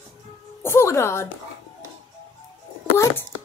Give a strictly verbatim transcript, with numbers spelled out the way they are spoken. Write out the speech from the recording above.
Quilladin. What?